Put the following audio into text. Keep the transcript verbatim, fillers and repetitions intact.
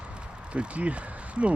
Такі, ну,